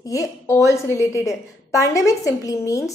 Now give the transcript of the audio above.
ये ऑयल से रिलेटेड है। Pandemic simply means